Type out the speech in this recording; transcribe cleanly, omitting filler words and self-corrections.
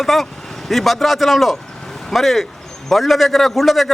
ఈ భద్రాచలంలో మరి బళ్ళ దగ్గర గుళ్ళ దగ్గర.